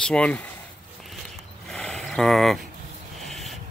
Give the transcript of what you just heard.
This one.